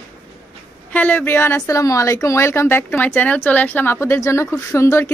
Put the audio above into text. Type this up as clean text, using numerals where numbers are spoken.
Hello everyone, আসসালামু আলাইকুম, welcome back to my channel. চলে আসলাম আপুদের জন্য খুব সুন্দর।